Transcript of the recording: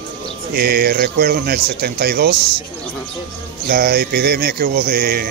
Recuerdo en el 72 la epidemia que hubo de